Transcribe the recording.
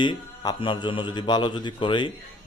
আপনার জন্য যদি ভালো যদি করেই।